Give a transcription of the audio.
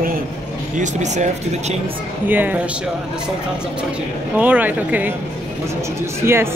It used to be served to the kings of Persia and the sultans of Turkey. All right, okay. Was introduced to